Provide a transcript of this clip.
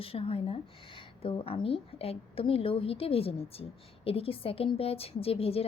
হয় না। তো আমি একদমই লো হিটে ভেজে নিচ্ছি। এদিকে সেকেন্ড ব্যাচ যে ভেজে